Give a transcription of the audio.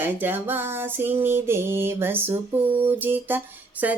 గజవాసిని దేవసుపూజిత.